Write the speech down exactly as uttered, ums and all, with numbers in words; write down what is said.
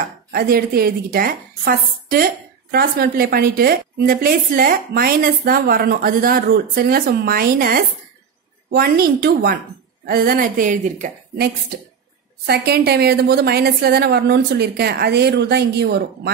அது எடுத்து எழுதிக்கிட்டேன். First cross multiply பண்ணிட்டு இந்த பிளேஸ்ல மைனஸ் தான் வரணும், அதுதான் ரூல், சரிங்களா? So minus one into one, அதுதான் நான் எடுத்து எழுதியிருக்கேன். Next second time எழுதும்போது மைனஸ்ல தானே வரணும்னு சொல்லியிருக்கேன், அதே ரூல் தான் இங்கேயும் வரும்.